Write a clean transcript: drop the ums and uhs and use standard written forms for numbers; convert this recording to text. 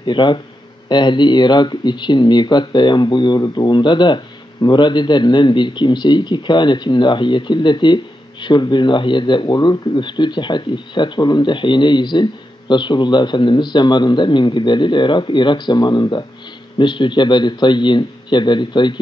Irak, ehli Irak için mikat beyan buyurduğunda da murad eder men bir kimseyi ki kâne fin nahiyetilleti şul bir nahiyede olur ki üftütihat iffet olundu hineizin Resulullah Efendimiz zamanında min gibelil Irak, Irak zamanında. Mislü Cebeli Tayyin, Cebeli Tay.